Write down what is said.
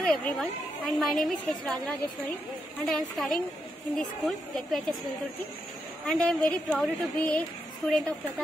Everyone, and my name is H. Rajarajeshwari and I am studying in the school ZPHS Veldurthi, and I am very proud to be a student of Pratap.